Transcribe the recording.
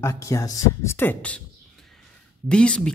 Aqueous state. This